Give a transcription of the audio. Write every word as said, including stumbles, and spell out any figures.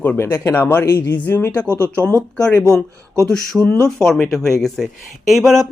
করবেন। দেখেন, আমার এই রিজিউমিটা কত চমৎকার এবং কত সুন্দর ফরম্যাটে হয়ে গেছে। এইবার আপনি।